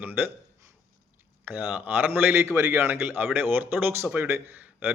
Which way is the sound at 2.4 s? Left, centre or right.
Right.